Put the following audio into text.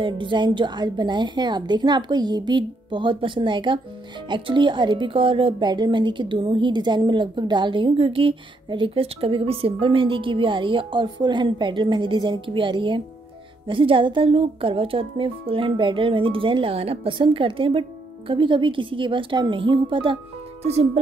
Design जो आज बनाए हैं, आप देखना, आपको ये भी बहुत पसंद आएगा। एक्चुअली अरेबिक और ब्राइडल मेहंदी के दोनों ही डिज़ाइन में लगभग डाल रही हूँ, क्योंकि रिक्वेस्ट कभी कभी सिंपल मेहंदी की भी आ रही है और full hand bridal mehndi design की भी आ रही है। वैसे ज़्यादातर लोग करवा चौथ में full hand bridal mehndi design लगाना पसंद करते हैं, बट कभी कभी किसी के पास टाइम नहीं हो पाता तो सिंपल।